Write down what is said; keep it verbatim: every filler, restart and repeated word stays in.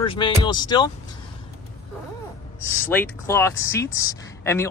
Owner's manual still. Slate cloth seats, and the